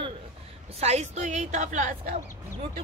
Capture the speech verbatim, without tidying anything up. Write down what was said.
Size तो यही था फ्लावर्स का, ब्यूटीफुल।